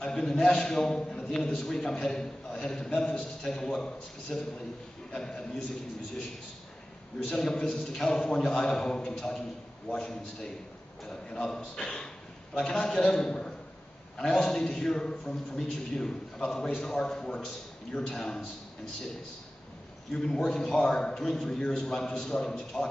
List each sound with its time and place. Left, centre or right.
0.0 s a man's voice: centre
7.3 s a man's voice: centre
20.1 s a man's voice: centre